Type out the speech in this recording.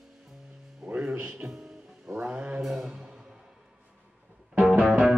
We'll step right up.